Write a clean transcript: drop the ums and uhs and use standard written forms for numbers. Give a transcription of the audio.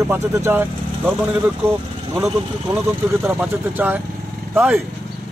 বাঁচাতে চায়, ধর্মনিরপেক্ষ গণতন্ত্রকে তারা বাঁচাতে চায়। তাই।